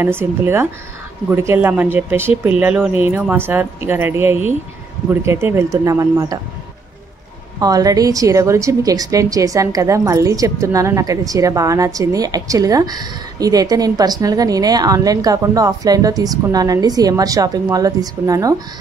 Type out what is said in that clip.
సింపుల్గా గుడికి వెళ్దామని చెప్పేసి పిల్లలు, నేను, మా సార్ ఇక రెడీ అయ్యి గుడికైతే వెళ్తున్నాం అన్నమాట. ఆల్రెడీ చీర గురించి మీకు ఎక్స్ప్లెయిన్ చేశాను కదా, మళ్ళీ చెప్తున్నాను. నాకైతే చీర బాగా నచ్చింది. యాక్చువల్గా ఇదైతే నేను పర్సనల్గా నేనే ఆన్లైన్ కాకుండా ఆఫ్లైన్లో తీసుకున్నానండి. సిఎంఆర్ షాపింగ్ మాల్లో తీసుకున్నాను.